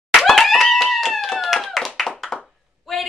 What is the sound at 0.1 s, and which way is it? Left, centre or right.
Clapping, centre.